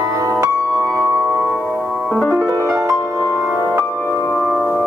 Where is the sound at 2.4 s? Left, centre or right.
Right.